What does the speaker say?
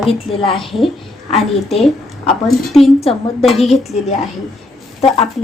घेतलेला आहे आणि इथे आपण 3 चम्मच दही घेतलेली आहे. तर आपल्या.